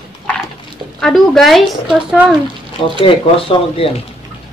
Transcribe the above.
Aduh guys, kosong. Oke, kosong again.